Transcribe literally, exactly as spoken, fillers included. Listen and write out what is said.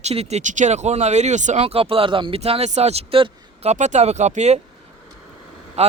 Kilitli, iki kere korna veriyorsa ön kapılardan bir tanesi açıktır. Kapat abi kapıyı.